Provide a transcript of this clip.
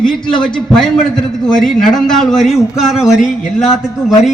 வீட்டில் வச்சு பயன்படுத்துறதுக்கு வரி, நடந்தால் வரி, உட்கார வரி, எல்லாத்துக்கும் வரி.